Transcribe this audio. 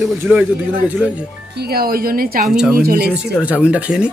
বলছিল এই যে দুজনে গেছিল, এই যে কি গা, ওই জন্য চাউমিন নিয়ে চলে এসেছি। তাহলে চাউমিনটা খেয়ে নি।